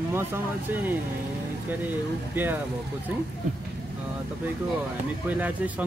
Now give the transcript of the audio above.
मसँग चाहिँ के अरे बिहा भएको चाहिँ तपाईँको हामी पहिला चाहिँ।